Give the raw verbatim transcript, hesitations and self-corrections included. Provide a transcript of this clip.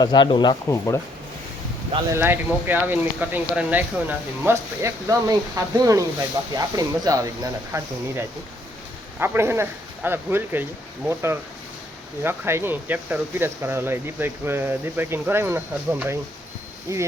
જાડું નાખવું પડે. કાલે લાઇટ મોકે આવીને મેં કટિંગ કરીને નાખ્યું નાખી મસ્ત એકદમ. અહીં ખાધું નહીં ભાઈ, બાકી આપણી મજા આવી. ના ના, ખાધું નિરાયતી. આપણે હે ને આ ભૂલ કરીએ, મોટર રખાય નહીં, ટ્રેક્ટર ઉપર જ કરાવેલો. દીપક દીપકીને કરાવ્યું ને અર્ભમભાઈ એવી.